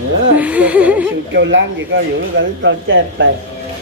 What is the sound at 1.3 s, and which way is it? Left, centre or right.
Speech, right.